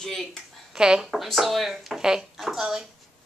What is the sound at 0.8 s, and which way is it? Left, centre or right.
Speech, centre.